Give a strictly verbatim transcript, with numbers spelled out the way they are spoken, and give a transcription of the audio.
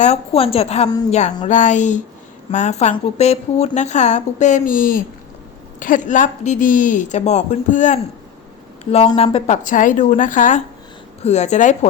แล้วควรจะทำอย่างไร มาฟังปูเป้พูดนะคะปูเป้มี เคล็ดลับดีๆ จะบอกเพื่อนๆ ลองนำไปปรับใช้ดูนะคะ เผื่อจะได้ผล